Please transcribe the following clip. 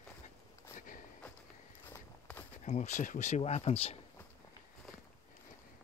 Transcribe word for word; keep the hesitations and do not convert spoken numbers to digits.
And we'll see, we'll see what happens.